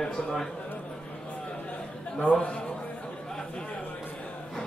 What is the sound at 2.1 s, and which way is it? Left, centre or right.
Speech, left.